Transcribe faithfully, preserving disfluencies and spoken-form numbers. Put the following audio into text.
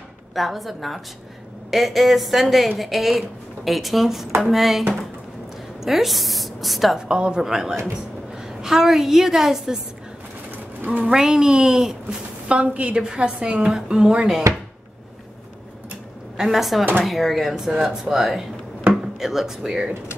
That was obnoxious. It is Sunday the eighth, eighteenth of May. There's stuff all over my lens. How are you guys this rainy, funky, depressing morning? I'm messing with my hair again, so that's why it looks weird.